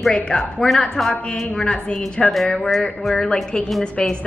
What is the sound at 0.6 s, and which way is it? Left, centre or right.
Speech, centre.